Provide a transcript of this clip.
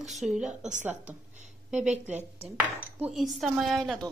Suyuyla ıslattım ve beklettim. Bu insta mayayla da.